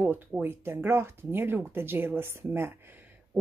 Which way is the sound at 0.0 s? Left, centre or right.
Right.